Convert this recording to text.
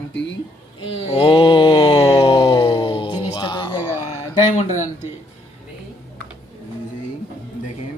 আংটি। ও। জিনিসটা তো এই জায়গায় ডায়মন্ডের আংটি। এই দেখেন।